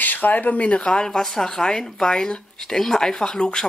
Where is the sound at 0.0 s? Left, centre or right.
Left.